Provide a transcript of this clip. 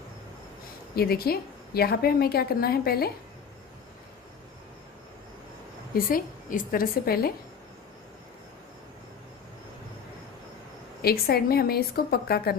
ये देखिए, यहाँ पे हमें क्या करना है, पहले इसे इस तरह से पहले एक साइड में हमें इसको पक्का करना।